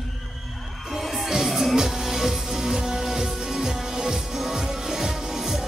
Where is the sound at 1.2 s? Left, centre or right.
Centre.